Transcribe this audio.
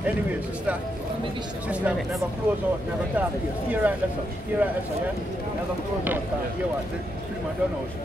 Anyway, sister, never close out, never talk to you. Stay right there, sir. Stay right there, sir, yeah? Never close out, cause you what, the film I don't know.